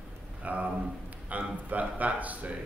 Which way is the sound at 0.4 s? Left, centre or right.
Right.